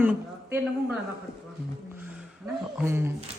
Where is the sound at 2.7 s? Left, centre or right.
Centre.